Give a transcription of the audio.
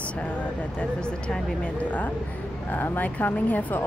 That was the time we made dua. My coming here for